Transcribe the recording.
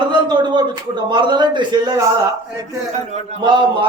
మరదలతోటి పంపించుకుంటా. మరదలంటే చెల్లె కాదా? మా.